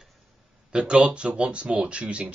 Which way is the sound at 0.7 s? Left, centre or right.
Right.